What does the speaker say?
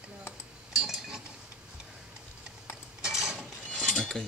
No. Okay.